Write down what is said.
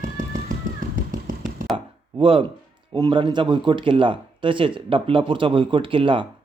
व उमराणीचा भुईकोट किल्ला, तसेच डफळापूरचा भुईकोट किल्ला.